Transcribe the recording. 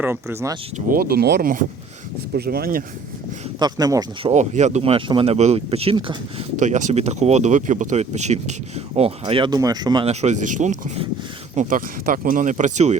Вам призначить воду, норму споживання. Так не можна, що о, я думаю, що в мене болить печінка, то я собі таку воду вип'ю, бо то від печінки. О, а я думаю, що в мене щось зі шлунком. Ну так воно не працює.